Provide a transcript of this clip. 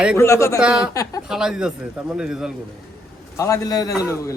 এই কবুতরটা ফালা দিতেছে, তার মানে রেজাল্ট করে। ফালা দিলে রেজাল্ট।